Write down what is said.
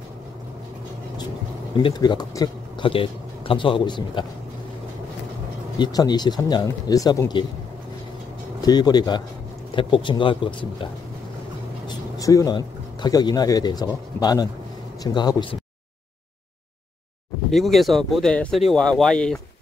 Inventory가 급격하게 감소하고 있습니다. 2023년 1, 4분기 delivery가 대폭 증가할 것 같습니다. 수요는 가격 인하에 대해서 많은 증가하고 있습니다. 미국에서 모델 3와 Y.